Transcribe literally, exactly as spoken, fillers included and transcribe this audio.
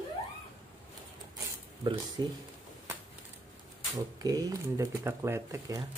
Bersih. Oke, ini udah kita kletek ya.